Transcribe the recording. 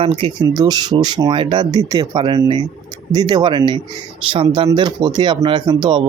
কিন্তু সুসময়টা দিতে পারেননি। সন্তানদের প্রতি আপনারা কিন্তু।